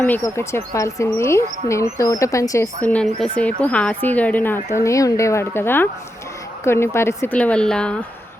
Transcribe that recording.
మీకు ఒకటి చెప్పాల్సింది, నేను తోట పని చేస్తున్నంతసేపు హాసీగాడు నాతోనే ఉండేవాడు కదా. కొన్ని పరిస్థితుల వల్ల.